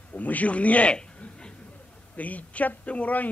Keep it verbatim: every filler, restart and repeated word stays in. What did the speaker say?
面白くねえ。で、言っちゃってごらん。